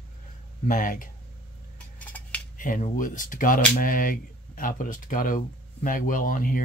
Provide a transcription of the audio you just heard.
Mag. And with Staccato mag, I put a Staccato Magwell on here.